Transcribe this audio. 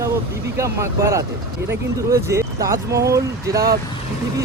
যাবো বিবিকা মাকবারাতে। এটা কিন্তু রয়েছে তাজমহল, যেটা পৃথিবীর।